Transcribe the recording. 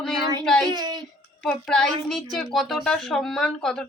এরকম prize prize নিচ্ছে, কতটা সম্মান, কতটা।